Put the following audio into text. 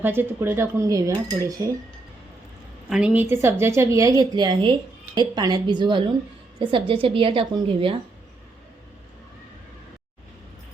बर्फाचे तुकडे टाकून घेऊया थोडेसे. आणि मी इथे सब्जाच्या बिया घेतल्या आहे पाण्यात भिजू घालून, त्या सब्जाच्या बिया टाकून घेऊया.